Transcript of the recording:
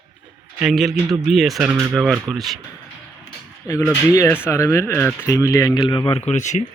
Angle কিন্তু BSRM এর ব্যবহার করেছি। এগুলো বিএসআরএম এর 3 মিলি অ্যাঙ্গেল ব্যবহার করেছি।